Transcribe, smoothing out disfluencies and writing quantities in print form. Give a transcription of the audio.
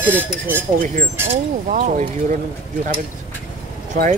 Put it over here. Oh wow. So if you haven't tried.